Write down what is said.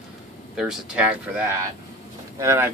There's a tag for that. And then I've